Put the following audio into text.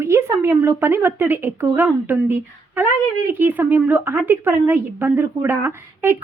ఈ సమయంలో పని ఒత్తిడి ఎక్కువగా ఉంటుంది. అలాగే వీరికి ఈ సమయంలో ఆర్థిక పరంగా ఇబ్బందులు కూడా ఎక్కువ.